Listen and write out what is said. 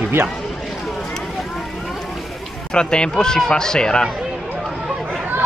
Via. Nel frattempo si fa sera.